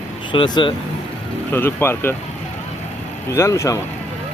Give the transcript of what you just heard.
Şurası çocuk parkı. Güzelmiş ama.